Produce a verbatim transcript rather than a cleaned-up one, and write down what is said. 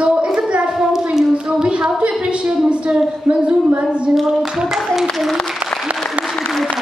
So it's a platform for you. So we have to appreciate Mister Manzoor Manz, जिन्होंने छोटा सा ही सही ये initiative.